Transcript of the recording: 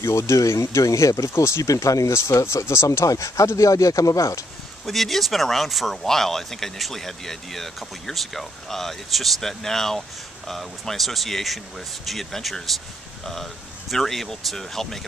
You're doing here, but of course you've been planning this for some time. How did the idea come about? Well, the idea's been around for a while. I think I initially had the idea a couple years ago. It's just that now, with my association with G Adventures, they're able to help make it